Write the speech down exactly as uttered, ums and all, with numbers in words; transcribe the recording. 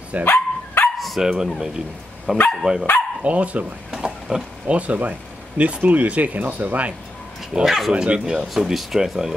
Seven. Seven, imagine. How many survive? Ah? All survive. Huh? All survive. These two you say cannot survive. All Yeah, so survive. weak, yeah, so distressed. Uh, yeah.